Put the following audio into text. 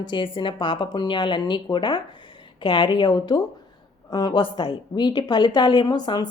చేసిన పాపపుణ్యాలన్నీ కూడా క్యారీ అవుతూ వస్తాయి. వీటి ఫలితాలేమో.